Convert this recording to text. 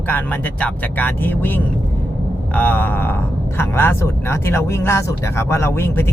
การมันจะจับจากการที่วิ่ง ถังล่าสุดนะที่เราวิ่งล่าสุดนะครับว่าเราวิ่งพฤติ